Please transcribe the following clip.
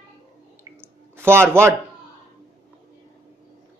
Forward.